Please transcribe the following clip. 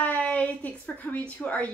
Hi, thanks for coming to our